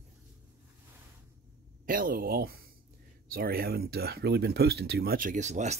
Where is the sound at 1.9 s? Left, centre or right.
Right.